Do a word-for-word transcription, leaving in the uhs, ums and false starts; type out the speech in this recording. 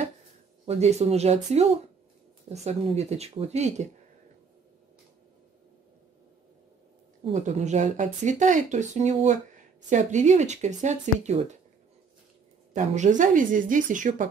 Вот здесь он уже отцвел. Я согну веточку, вот видите? Вот он уже отцветает, то есть у него вся прививочка вся цветет. Там уже завязи, здесь еще пока.